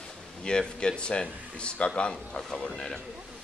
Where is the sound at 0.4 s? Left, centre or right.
Left.